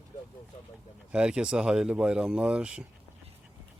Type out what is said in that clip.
Herkese hayırlı bayramlar.